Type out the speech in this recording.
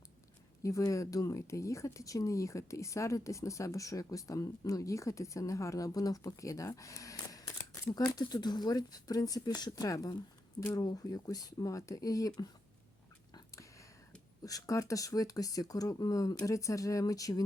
І ви думаєте, їхати чи не їхати, і сердитесь на себе, що якось там, ну, їхати це негарно, або навпаки. Да? Ну, карти тут говорять, в принципі, що треба дорогу якусь мати. І карта швидкості, рицар мечів, він.